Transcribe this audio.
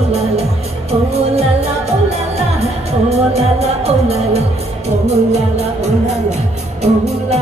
啦啦，哦啦啦哦啦啦，哦啦啦哦啦啦，哦啦啦哦啦啦，哦啦。